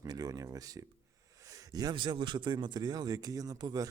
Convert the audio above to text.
Мільйонів осіб. Я взяв лише той матеріал, який є на поверхні.